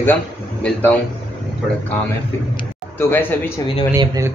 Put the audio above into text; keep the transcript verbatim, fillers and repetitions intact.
एकदम मिलता हूँ, थोड़ा काम है फिर। तो गाइस अभी छवि ने बनाई अपने लिए।